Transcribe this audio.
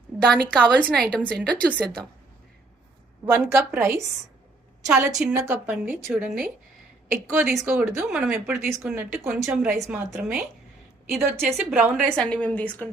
దానికి కావాల్సిన ఐటమ్స్ ఏంటో చూసేద్దాం. 1 కప్ రైస్, చాలా చిన్న కప్ అండి, చూడండి. ఎక్కువ తీసుకోకూడదు, మనం ఎప్పుడు తీసుకున్నట్టు కొంచెం రైస్ మాత్రమే. ఇది వచ్చేసి బ్రౌన్ రైస్ అండి మేము తీసుకుంటాం.